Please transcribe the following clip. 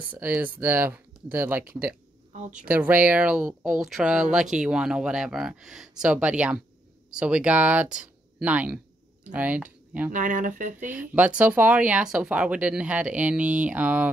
Is the rare ultra lucky one or whatever. So, but yeah, so we got 9, right? Yeah. 9 out of 50. But so far, yeah, so far we didn't had any of